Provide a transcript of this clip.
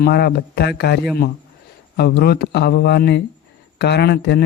તમારા બધા કાર્યમાં અવરોધ આવવાને કારણે તેને.